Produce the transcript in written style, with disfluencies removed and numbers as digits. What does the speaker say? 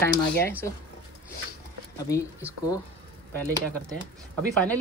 Time आ गया है। सो अभी इसको पहले क्या करते हैं, अभी फाइनली।